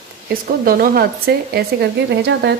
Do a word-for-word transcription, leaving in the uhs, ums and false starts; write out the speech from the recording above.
इसको दोनों हाथ से ऐसे करके रह जाता है।